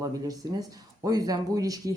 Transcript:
Olabilirsiniz. O yüzden bu ilişkiyi